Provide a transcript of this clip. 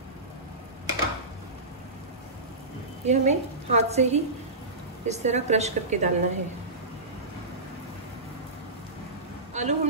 ये हमें हाथ से ही इस तरह क्रश करके डालना है। आलू।